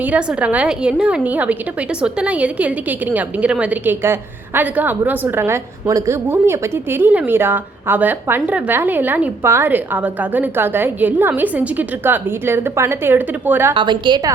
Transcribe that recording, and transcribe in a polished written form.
மீரா சொல்கிறாங்க, என்ன அண்ணி அவகிட்ட போயிட்டு சொத்தெல்லாம் எதுக்கு எழுதி கேட்குறீங்க அப்படிங்கிற மாதிரி கேட்க, அதுக்கு அபூர்வா சொல்கிறாங்க, உனக்கு பூமியை பற்றி தெரியல மீரா, அவ பண்ணுற வேலையெல்லாம் நீ பாரு, அவ ககனுக்காக எல்லாமே செஞ்சுக்கிட்டு இருக்கா, வீட்டில இருந்து பணத்தை எடுத்துட்டு போறா, அவன் கேட்ட